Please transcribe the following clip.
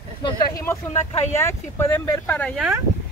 Nos trajimos una kayak, si pueden ver para allá.